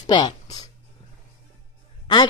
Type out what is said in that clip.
Respect. I